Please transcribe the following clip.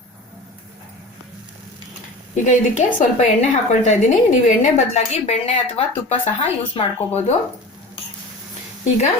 ಈಗ ಇದಕ್ಕೆ ಸ್ವಲ್ಪ ಎಣ್ಣೆ ಹಾಕೊಳ್ತಾ ಇದ್ದೀನಿ. ನೀವು ಎಣ್ಣೆ ಬದಲಾಗಿ ಬೆಣ್ಣೆ ಅಥವಾ ತುಪ್ಪ ಸಹ ಯೂಸ್ ಮಾಡ್ಕೋಬಹುದು. ಈಗ